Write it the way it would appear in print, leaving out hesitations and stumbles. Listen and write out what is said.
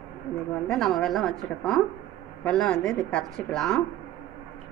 இதுக்கு வந்து நம்ம வெல்லம் வச்சுருக்கோம். வெல்லம் வந்து இது கரைச்சிக்கலாம்.